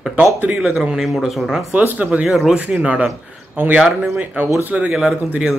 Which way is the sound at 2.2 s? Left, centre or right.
Centre.